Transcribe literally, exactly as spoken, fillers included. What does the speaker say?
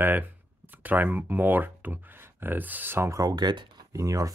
Uh, try more to uh, somehow get in your.